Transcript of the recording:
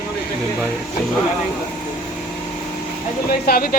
ভাই।